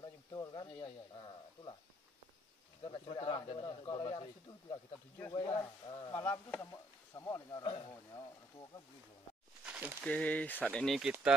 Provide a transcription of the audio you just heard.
Betul kan? Iya. Nah, itulah. Kita nak cari arah kalau yang situ tinggal kita tuju ya. Malam tu sama dengan orang tuanya, orang tua kan pergi. Oke, saat ini kita